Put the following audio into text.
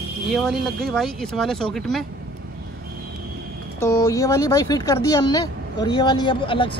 ये वाली लग गई भाई इस वाले सॉकेट में, तो ये वाली भाई फिट कर दी हमने, और ये वाली अब अलग से।